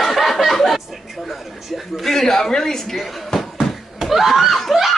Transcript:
Dude, I'm really scared.